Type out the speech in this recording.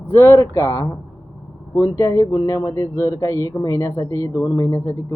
जर का कोणत्याही गुन्ह्यामध्ये जर का 1 महिन्यासाठी, 2 महिन्यासाठी.